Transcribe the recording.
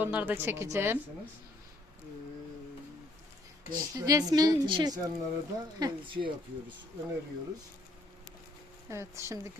Onları da çekeceğim. Tamamlarsınız. Gençlerimize, tüm insanlara da şey yapıyoruz, öneriyoruz. Evet, şimdi.